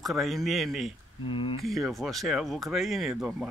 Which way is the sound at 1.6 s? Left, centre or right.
Centre.